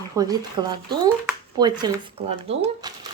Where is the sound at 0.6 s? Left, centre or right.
Centre.